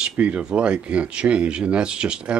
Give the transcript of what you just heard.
Speed of light can't change, and that's just